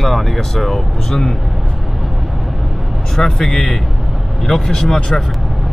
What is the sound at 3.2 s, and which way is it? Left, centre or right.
Speech, centre.